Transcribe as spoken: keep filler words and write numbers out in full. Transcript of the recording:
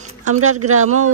আমরা গ্রামও।